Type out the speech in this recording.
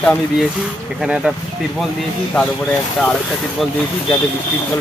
আমি দিয়েছি, এখানে একটা তিরপল দিয়েছি, তার উপরে আরেকটা তিরপল দিয়েছি যাতে বৃষ্টির জল।